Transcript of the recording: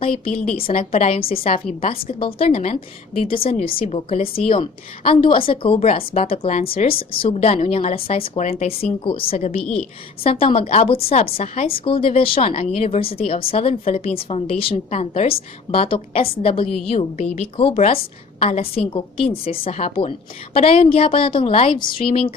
Pildi sa nagpadayong CESAFI Basketball Tournament dito sa New Cebu Coliseum. Ang duwa sa Cobras Batok Lancers sugdan unyang alas 6:45 sa gabii. Samtang mag-abot sab sa High School Division ang University of Southern Philippines Foundation Panthers batok SWU Baby Cobras alas 5:15 sa hapon. Padayon gihapon natong live streaming.